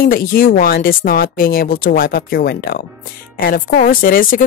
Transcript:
That you want is not being able to wipe up your window. And of course, it is a good